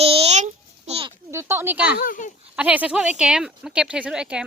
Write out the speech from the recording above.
องเนี่ย ดูโต๊ะนี่ก่ะ เอาเทใส่ถ้วยไอ้แก้ม มาเก็บเทใส่ถ้วยไอ้แก้ม